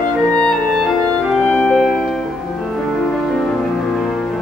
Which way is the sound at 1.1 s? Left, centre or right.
Left.